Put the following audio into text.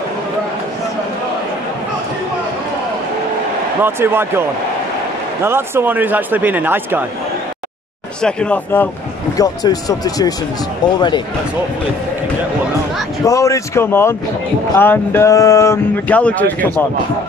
Marty Waghorn. Now that's someone who's actually been a nice guy. Second half now, we've got two substitutions already. Let's hopefully we can get one now. Bowden's come on and Gallagher's come on.